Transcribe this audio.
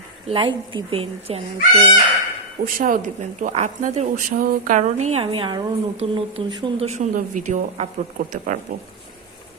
Like দিবেন, চ্যানেলকে উৎসাহ দিবেন। তো আপনাদের উৎসাহ কারণেই আমি আরও নতুন নতুন সুন্দর সুন্দর ভিডিও আপলোড করতে পারবো।